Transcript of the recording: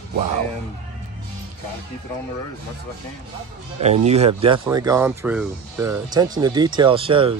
Wow. And try to keep it on the road as much as I can. And you have definitely gone through. The attention to detail shows.